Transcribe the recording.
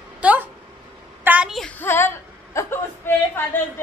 तो तानी हर उस पे फादर्स।